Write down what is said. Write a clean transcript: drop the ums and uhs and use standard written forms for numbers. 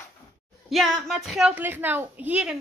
Ja, maar het geld ligt nou hier in.